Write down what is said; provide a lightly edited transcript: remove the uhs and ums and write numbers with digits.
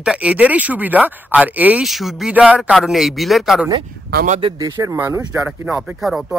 এটা এদেরই সুবিধা। আর এই সুবিধার কারণে, এই বিলের কারণে আমাদের দেশের মানুষ যারা কিনা অপেক্ষারত